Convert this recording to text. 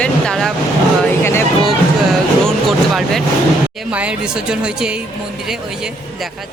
তারা এখানে ভোগ গ্রহণ করতে পারবেন। মায়ের বিসর্জন হয়েছে এই মন্দিরে, ওই যে দেখা।